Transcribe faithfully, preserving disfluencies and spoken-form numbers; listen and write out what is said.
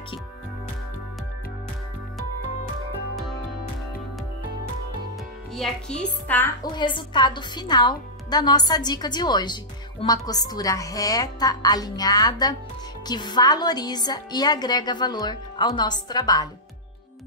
Aqui. E aqui está o resultado final da nossa dica de hoje. Uma costura reta, alinhada, que valoriza e agrega valor ao nosso trabalho.